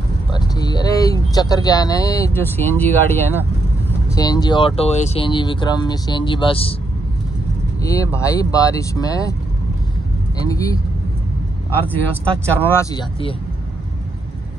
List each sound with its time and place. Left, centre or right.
0.4 s speech: centre
7.8 s speech: centre
10.4 s speech: centre